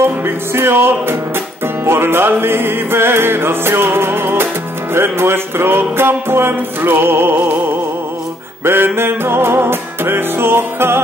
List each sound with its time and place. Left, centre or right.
0.0 s music: right
8.6 s music: right